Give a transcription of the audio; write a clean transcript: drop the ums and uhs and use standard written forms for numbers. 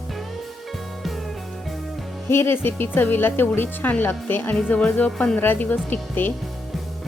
ही recipe चवीला तेवढी छान लागते आणि जवळजवळ 15 दिवस टिकते.